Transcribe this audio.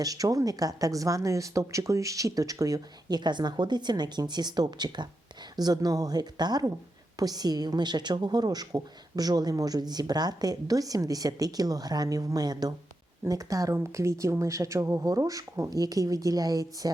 З човника так званою стовпчикою щіточкою, яка знаходиться на кінці стовпчика. З 1 гектару посівів мишачого горошку бджоли можуть зібрати до 70 кг меду. Нектаром квітів мишачого горошку, який виділяється